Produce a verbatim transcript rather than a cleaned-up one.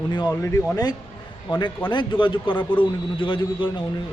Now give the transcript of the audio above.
উনি অলরেডি অনেক অনেক অনেক যোগাযোগ করার পরেও উনি কোনো যোগাযোগই করেন না। উনি।